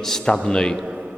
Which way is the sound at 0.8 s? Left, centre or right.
Centre.